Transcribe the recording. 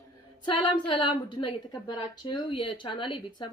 ሰላም ሰላም፣ ውድና እየተከበራችሁ የቻናሌ ቤተሰብ።